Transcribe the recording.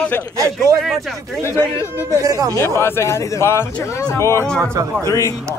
Hey, go as much as you can. You get 5 seconds. 5, 4, 3.